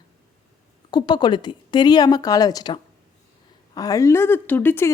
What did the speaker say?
குப்பை கொளுத்தி தெரியாமல் காலை வச்சுட்டான். அழுது துடிச்சு.